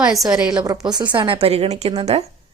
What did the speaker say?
വയസ്സ് വരെയുള്ള പ്രപ്പോസൽസാണ് പരിഗണിക്കുന്നത്.